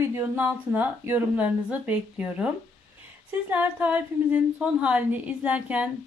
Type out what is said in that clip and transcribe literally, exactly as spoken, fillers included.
Videonun altına yorumlarınızı bekliyorum. Sizler tarifimizin son halini izlerken